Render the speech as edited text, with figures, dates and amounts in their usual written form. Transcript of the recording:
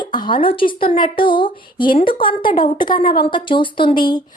ఆలోచిస్తున్నట్టు ఎందుకు అంత డౌట్గా నా వంక చూస్తుంది?